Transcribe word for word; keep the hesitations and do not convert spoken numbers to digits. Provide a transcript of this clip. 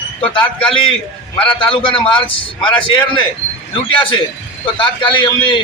તો તાત્કાલિક મારા તાલુકાના માર્ચ મારા શહેરને લૂંટ્યા છે, તો તાત્કાલિક એમની.